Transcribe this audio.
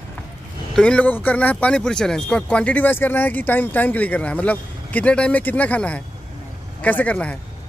तो इन लोगों को करना है पानी पूरी challenge. Quantity wise करना है कि टाइम के लिए करना है, मतलब कितने टाइम में कितना खाना है, कैसे करना है?